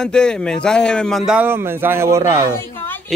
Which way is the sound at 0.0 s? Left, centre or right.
Centre.